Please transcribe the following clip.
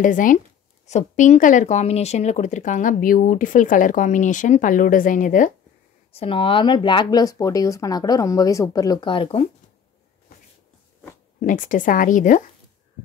Design. So pink colour காம்பினேஷனில் கொடுத்துருக்காங்க. Beautiful colour combination, பல்லு டிசைன் இது. So normal black blouse போட்டு யூஸ் பண்ணால் கூட ரொம்பவே சூப்பர் லுக்காக இருக்கும். நெக்ஸ்ட்டு சாரீ இது.